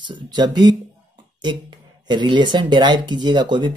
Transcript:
जब भी एक रिलेशन डेराइव कीजिएगा कोई भी।